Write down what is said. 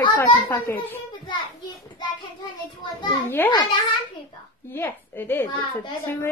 Exciting package. That can turn into one of those. Yes. And a hand hoover. Yes, it is. Wow, it's a two.